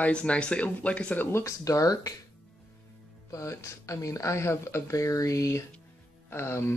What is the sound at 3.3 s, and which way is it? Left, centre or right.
Speech, left.